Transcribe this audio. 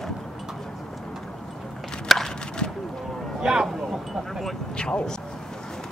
Diablo. Ciao.